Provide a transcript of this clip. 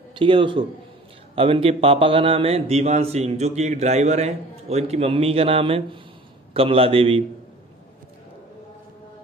ठीक है दोस्तों, अब इनके पापा का नाम है दीवान सिंह, जो कि एक ड्राइवर हैं, और इनकी मम्मी का नाम है कमला देवी।